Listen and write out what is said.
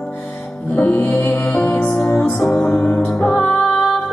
Jesus und